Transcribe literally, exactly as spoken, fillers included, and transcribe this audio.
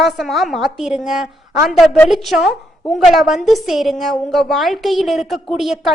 பிரகாசமா மாத்திருங்க. அந்த வெளிச்சம் உங்களை வந்து சேருங்க. உங்க வாழ்க்கையில் இருக்கக்கூடிய.